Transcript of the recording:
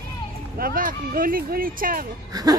Baba, guli-guli chang.